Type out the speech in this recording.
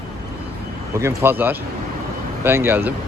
Bugün pazar. Ben geldim.